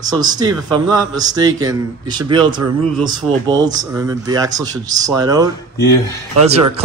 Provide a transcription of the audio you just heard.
So Steve, if I'm not mistaken, you should be able to remove those four bolts and then the axle should slide out. Yeah. Is there a